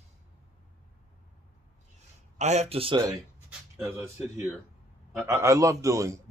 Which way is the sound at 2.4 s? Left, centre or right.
Right.